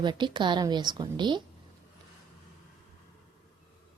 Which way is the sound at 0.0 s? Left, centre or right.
Centre.